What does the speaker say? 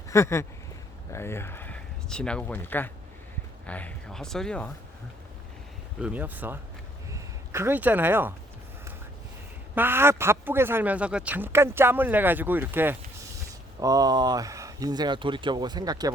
아휴, 지나고 보니까 아이, 헛소리요. 의미 없어. 그거 있잖아요. 막 바쁘게 살면서 그 잠깐 짬을 내 가지고 이렇게 인생을 돌이켜보고 생각해.